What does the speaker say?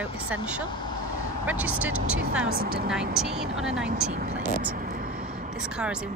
Essential, registered 2019 on a 19 plate. This car is in